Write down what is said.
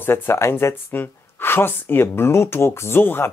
Aussetzer einsetzten, schoss ihr Blutdruck so